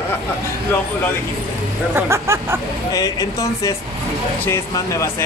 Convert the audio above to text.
Lo dijiste. Perdón. Entonces, Chessman me va a hacer.